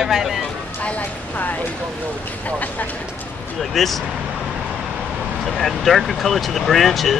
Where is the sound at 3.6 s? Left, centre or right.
Centre.